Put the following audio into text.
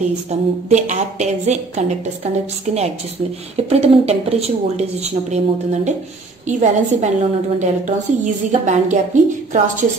ఇస్తాము, they act as a conductors, conductors కింద act చేస్తుంది. ఎప్పుడైతే మనం టెంపరేచర్ వోల్టేజ్ ఇచ్చినప్పుడు ఏమవుతుందంటే ఈ వ్యాలెన్సీ బ్యాండ్లో ఉన్నటువంటి ఎలక్ట్రాన్స్ ఈజీగా బ్యాండ్ గ్యాప్ని క్రాస్ చేసే.